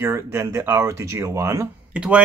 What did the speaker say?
Than the ROTG 01. It